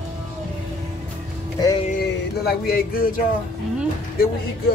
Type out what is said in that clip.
Hey, look like we ate good, y'all. Mm-hmm. Did we eat good?